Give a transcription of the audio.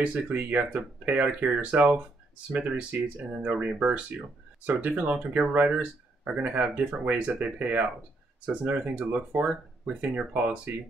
Basically, you have to pay out of care yourself, submit the receipts, and then they'll reimburse you. So different long-term care providers are going to have different ways that they pay out. So it's another thing to look for within your policy.